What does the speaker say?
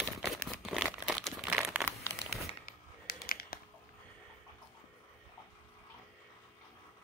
(no speech)